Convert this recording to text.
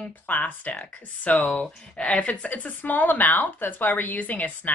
Plastic. So if it's a small amount, that's why we're using a snack.